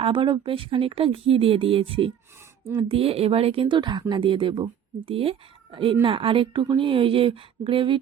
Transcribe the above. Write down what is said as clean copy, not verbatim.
আবারও বেশ খানিকটা ঘি দিয়ে দিয়েছি। দিয়ে এবারে কিন্তু ঢাকনা দিয়ে দেব। দিয়ে না আরেকটুখানি ওই যে গ্রেভি।